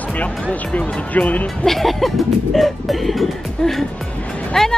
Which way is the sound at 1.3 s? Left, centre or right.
Left.